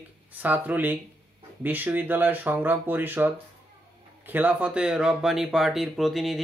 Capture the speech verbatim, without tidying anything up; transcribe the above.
ছাত্রলীগ, বিশ্ববিদ্যালয় সংগ্রাম পরিষদ, খেলাফতে রব্বানী পার্টির প্রতিনিধি।